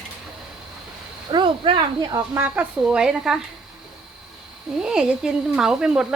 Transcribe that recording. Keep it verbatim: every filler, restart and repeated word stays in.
รูปร่างที่ออกมาก็สวยนะคะ นี่ยายจินเหมาไปหมดเลย